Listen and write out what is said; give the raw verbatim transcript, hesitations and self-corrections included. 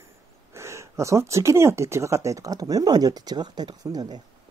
まあ、その時期によって違かったりとか、あとメンバーによって違かったりとかするんだよね。